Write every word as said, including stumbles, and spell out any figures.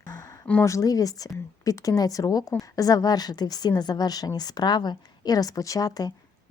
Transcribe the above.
можливість під кінець року завершити всі незавершені справи і розпочати.